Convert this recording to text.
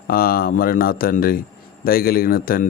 మరి నా తండ్రి, దయగలిగిన తండ్రి.